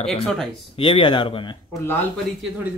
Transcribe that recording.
128। ये भी 1000 रुपए में। और लाल परी चाहिए थोड़ी।